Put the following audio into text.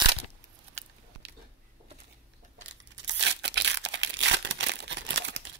(no speech)